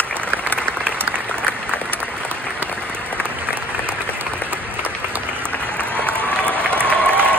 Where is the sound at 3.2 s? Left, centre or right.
Right.